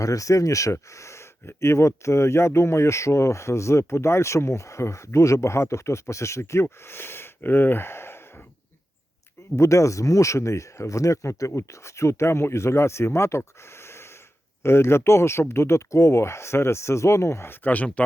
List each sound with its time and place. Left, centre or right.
0.0 s speech: left
9.6 s speech: left
14.6 s speech: left